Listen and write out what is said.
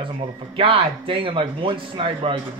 That's a motherfucker. God dang it, like one sniper I could.